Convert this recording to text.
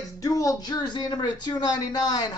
Dual jersey number 299.